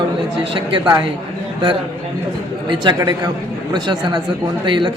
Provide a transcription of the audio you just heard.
होण्याची शक्यता आहे. तर याच्याकडे का प्रशासनाचं कोणतंही लक्ष.